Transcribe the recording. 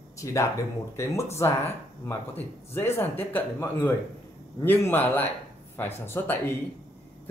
Chỉ đạt được một cái mức giá mà có thể dễ dàng tiếp cận đến mọi người, nhưng mà lại phải sản xuất tại Ý.